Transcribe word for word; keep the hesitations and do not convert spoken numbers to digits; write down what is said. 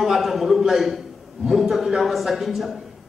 मुलुकलाई मुक्त तुल्याउन सकिन्छ।